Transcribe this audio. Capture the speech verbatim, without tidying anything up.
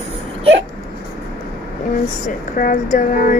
Once it cross the line.